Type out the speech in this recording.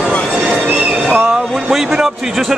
What you been up to? You just hit